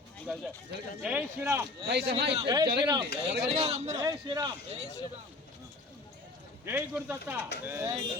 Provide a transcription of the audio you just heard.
Jai Sriram, Jai Sriram, Jai Sriram, Jai Gurudatta.